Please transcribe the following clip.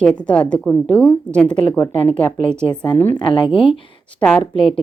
చేతితో అద్దుకుంటూ జంతికల గొట్టానికి అప్లై చేశాను. అలాగే స్టార్ ప్లేట్.